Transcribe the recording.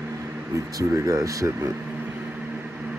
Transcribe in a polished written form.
Week 2, they got a shipment.